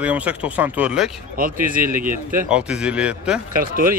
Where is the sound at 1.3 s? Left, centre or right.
Right.